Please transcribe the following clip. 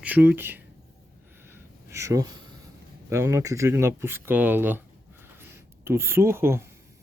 Чуть. Що? Певно, чуть-чуть напускала. Тут сухо.